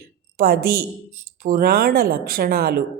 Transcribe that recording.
10. పురాణ లక్షణాలు.